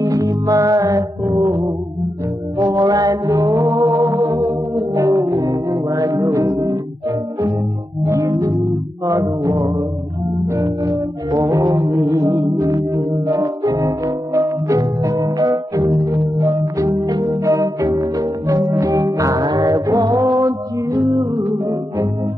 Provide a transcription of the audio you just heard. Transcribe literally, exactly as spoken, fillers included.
My home, for I know, I know you are the one for me. I want you.